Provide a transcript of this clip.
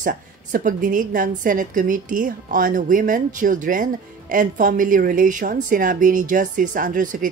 Sa pagdinig ng Senate Committee on Women, Children and Family Relations, sinabi ni Justice Undersecretary